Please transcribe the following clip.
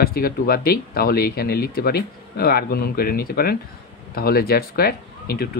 থেকে টু বাদ দিই, তাহলে এখানে লিখতে পারি, আর গুণন করে নিতে পারেন, তাহলে Z square into two.